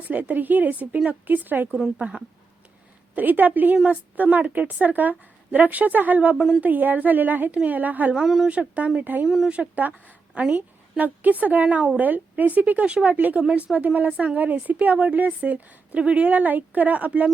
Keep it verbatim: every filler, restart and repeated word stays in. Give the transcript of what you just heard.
असले तरी ही रेसिपी नक्कीच ट्राय करून पहा. तर इथे आपली ही मस्त मार्केटसारखा द्राक्षाचा हलवा बनून तयार झालेला आहे. तुम्ही याला हलवा म्हणू शकता, मिठाई म्हणू शकता आणि नक्कीच सगळ्यांना आवडेल. रेसिपी कशी वाटली कमेंट्समध्ये मला सांगा. रेसिपी आवडली असेल तर व्हिडिओला लाईक करा. आपल्या.